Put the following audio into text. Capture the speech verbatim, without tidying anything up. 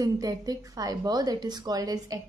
Synthetic fiber that is called as.